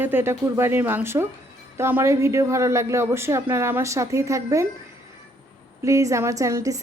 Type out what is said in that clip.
যেহেতু এটা কুরবানির মাংস। তো আমার এই ভিডিও ভালো লাগলে অবশ্যই আপনারা আমার সাথেই থাকবেন। প্লিজ আমার চ্যানেলটি।